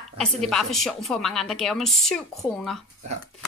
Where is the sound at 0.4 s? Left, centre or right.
Centre.